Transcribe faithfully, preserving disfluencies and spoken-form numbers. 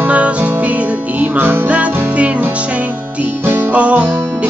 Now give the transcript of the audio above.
Almost feel E minor, nothing changed. D, O.